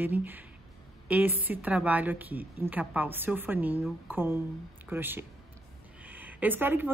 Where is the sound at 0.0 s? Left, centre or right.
Centre.